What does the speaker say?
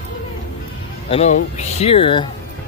I know here.